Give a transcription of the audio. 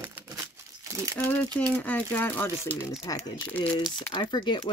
The other thing I got, I'll just leave it in the package, is I forget what